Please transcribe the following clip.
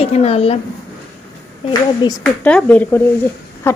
এখানে আনলাম। এবার বিস্কুটটা বের করে এই যে।